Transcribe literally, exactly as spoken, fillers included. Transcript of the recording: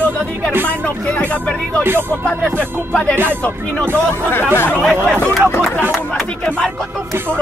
Lo diga, hermano, que haya perdido yo, compadre, eso es culpa del alto. Y no dos contra uno, esto es uno contra uno, así que marco tu futuro.